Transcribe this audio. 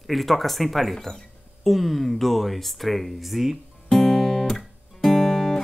Ele toca sem palheta. 1, 2, 3 e...